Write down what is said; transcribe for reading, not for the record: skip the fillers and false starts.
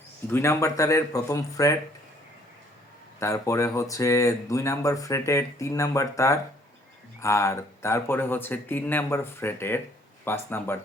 2 number তারের প্রথম freight, তারপরে হচ্ছে 2 নাম্বার ফ্রেটের 3 নাম্বার তার, আর তারপরে হচ্ছে 3 নাম্বার ফ্রেটের 5 নাম্বার।